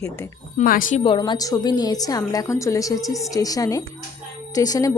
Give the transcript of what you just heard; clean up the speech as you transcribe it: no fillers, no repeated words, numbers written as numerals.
খেতে। মাসি বড় মার ছবি নিয়েছে। আমরা এখন চলে এসেছি স্টেশনে। স্টেশনে।